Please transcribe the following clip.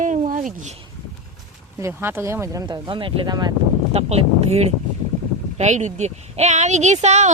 હું આવી ગઈ. લ્યો, હા, તો એમ જ રમતા હોય ગમે એટલે તમારે તકલીફ ભીડ રાઈડ દે. એ આવી ગઈ સા.